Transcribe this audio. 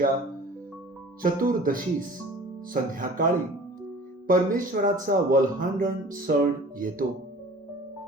चतुर्दशीस संध्याकाळी परमेश्वराचा वल्हांडण सण येतो.